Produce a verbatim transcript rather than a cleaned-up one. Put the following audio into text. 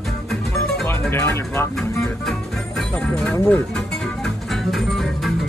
Squatting down, you're blocking my shit. Okay, I move.